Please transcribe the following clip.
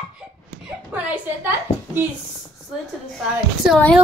When I said that, he slid to the side. So I hope.